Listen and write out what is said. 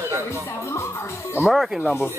American lumber.